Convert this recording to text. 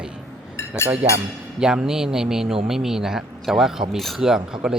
แล้วก็ยำ ยำนี่ในเมนูไม่มีนะฮะ แต่ว่าเขามีเครื่องเขาก็เลย